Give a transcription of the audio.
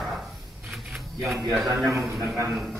Yang biasanya menggunakan.